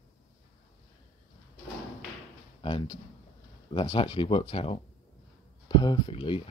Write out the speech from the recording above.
And that's actually worked out perfectly.